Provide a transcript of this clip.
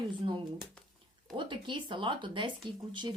Знову. Отакий салат одеський кучерявий.